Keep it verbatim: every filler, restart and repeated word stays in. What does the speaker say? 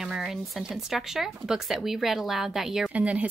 Grammar and sentence structure. Books that we read aloud that year, and then his